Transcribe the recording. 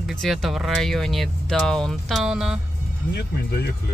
Где-то в районе даунтауна. Нет, мы не доехали.